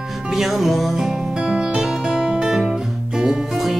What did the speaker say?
Bien moins. Ouvrir.